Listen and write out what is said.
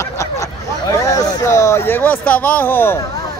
Eso, llegó hasta abajo.